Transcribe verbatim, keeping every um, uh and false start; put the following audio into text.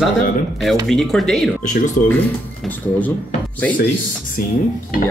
É o Vini Cordeiro. Achei gostoso. Gostoso. Seis? Seis, sim. Que